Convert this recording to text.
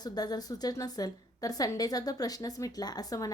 सुद्धा जर सुचत नसेल तर संडेचा तर प्रश्नच मिटला असं म्हणा.